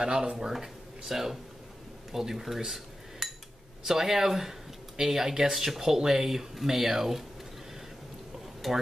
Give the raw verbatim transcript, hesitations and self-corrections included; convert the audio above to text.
Out of work, so we'll do hers. So I have a, I guess, Chipotle mayo, or